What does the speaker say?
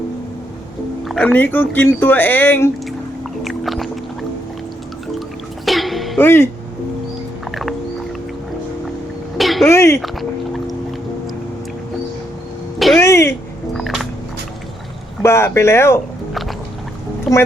อันนี้ก็กินตัวเอง เฮ้ย เฮ้ย เฮ้ย บ้าไปแล้ว ทำไม